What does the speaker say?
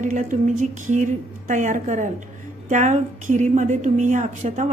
तुम्ही जी खीर तयार कराल त्या खिरीमध्ये तुम्ही ह्या अक्षता.